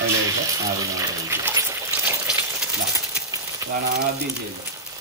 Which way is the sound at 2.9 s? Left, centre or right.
Centre.